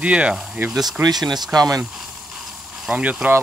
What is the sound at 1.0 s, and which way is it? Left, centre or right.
Speech, right.